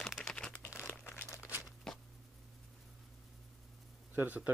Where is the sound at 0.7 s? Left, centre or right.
Left.